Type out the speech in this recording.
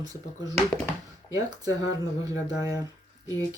Все покажу, як це гарно виглядає. І які